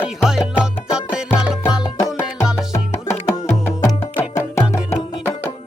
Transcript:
হয় লজ্জাতে লাল, ফাল্গুনে লাল শিমুল বন, এখন রঙে রঙিন।